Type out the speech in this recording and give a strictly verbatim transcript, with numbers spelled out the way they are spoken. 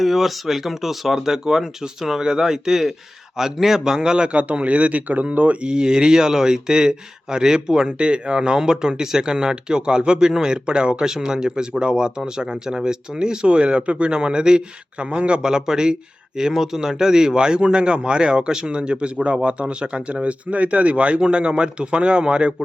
Viewers, welcome to Swarthak one. చూస్తున్నారు కదా, అయితే ఆగ్నేయ బంగాళాఖాతంలో ఏదైతే ఇక్కడ ఉందో ఈ ఏరియాలో అయితే రేపు అంటే November twenty second నాటికి ఒక అల్పపీడనం ఏర్పడే అవకాశం ఉందని చెప్పేసి కూడా వాతావరణ శాఖ అంచనా వేస్తుంది. సో ఈ అల్పపీడనం అనేది క్రమంగా బలపడి ఏమవుతుందంటే అది వాయుగుండంగా మారే అవకాశం ఉందని చెప్పేసి కూడా వాతావరణ శాఖ అంచనా వేస్తుంది. అయితే అది వాయుగుండంగా మారి తుఫాన్గా మారే.